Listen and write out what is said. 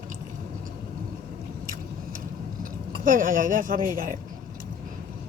เพื่อนอาจจะได้คำใหญ่ๆ